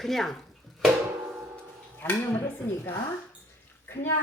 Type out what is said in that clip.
그냥 양념을 했으니까 그냥.